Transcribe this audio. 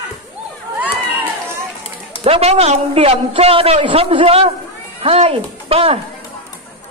Đỡ bóng hỏng, điểm cho đội xóm giữa 2-3.